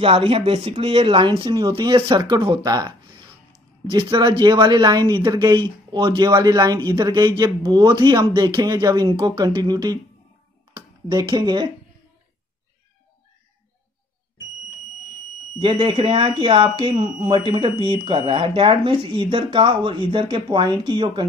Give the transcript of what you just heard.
जा रही हैं। बेसिकली ये लाइन्स नहीं होती, ये सर्किट होता है। जिस तरह जे वाली लाइन इधर गई और जे वाली लाइन इधर गई, ये बहुत ही हम देखेंगे जब इनको कंटिन्यूटी देखेंगे, ये देख रहे हैं कि आपकी मल्टीमीटर बीप कर रहा है। That means इधर का और इधर के पॉइंट की जो।